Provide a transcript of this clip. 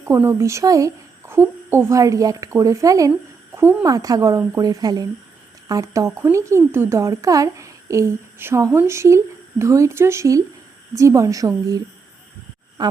কোনো বিষয়ে খুব ওভার রিয়্যাক্ট করে ফেলেন, খুব মাথা গরম করে ফেলেন। আর তখনই কিন্তু দরকার এই সহনশীল, ধৈর্যশীল জীবনসঙ্গীর।